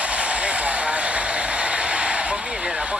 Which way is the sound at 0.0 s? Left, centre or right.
Right.